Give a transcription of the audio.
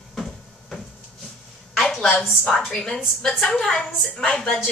I love spa treatments, but sometimes my budget